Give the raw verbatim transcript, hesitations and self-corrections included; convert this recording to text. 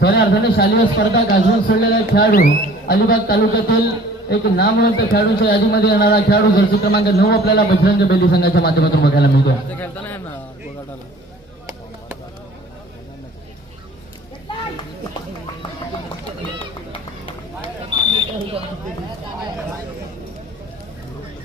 खऱ्या अर्थाने शालेय स्पर्धा गाजवून सोडलेला खेळाडू, अलिबाग तालुक्यातील एक नामवंत खेळाडूंच्या यादीमध्ये येणारा खेळाडू, जर्सी क्रमांक नऊ आपल्याला बजरंग बेली संघाच्या माध्यमातून बघायला मिळतो. खेळता नाही ना गोगाटाला.